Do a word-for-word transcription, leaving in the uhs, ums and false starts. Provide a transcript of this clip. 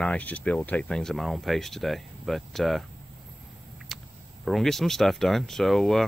Nice just to be able to take things at my own pace today. But uh, we're gonna get some stuff done, so uh,